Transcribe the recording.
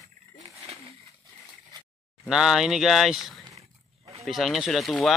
Nah, ini guys, pisangnya sudah tua.